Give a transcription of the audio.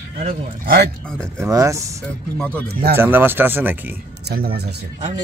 মাছ, চান্দা মাছটা আছে নাকি? চান্দা মাছ আছে।